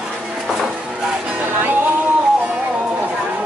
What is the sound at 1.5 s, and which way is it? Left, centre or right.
Music, right.